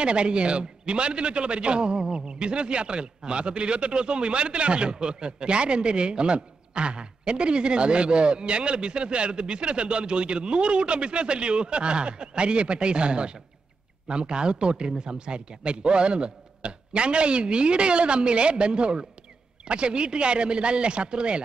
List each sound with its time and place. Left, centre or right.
0.0 s a man's voice: right